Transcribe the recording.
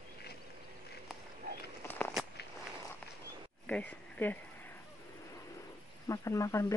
Guys, lihat. Makan-makan.